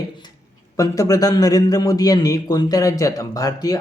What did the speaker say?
पंतप्रधान नरेंद्र मोदी यांनी कोणत्या राज्यात भारतीय